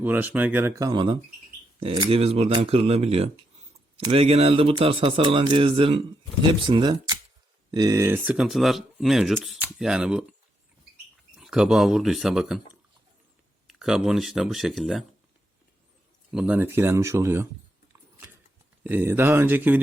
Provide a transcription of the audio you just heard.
Uğraşmaya gerek kalmadan ceviz buradan kırılabiliyor. Ve genelde bu tarz hasar alan cevizlerin hepsinde sıkıntılar mevcut. Yani bu kabuğa vurduysa bakın. Kabuğun içi de bu şekilde. Bundan etkilenmiş oluyor. Daha önceki